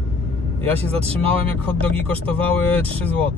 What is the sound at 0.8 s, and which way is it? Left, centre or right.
Speech, right.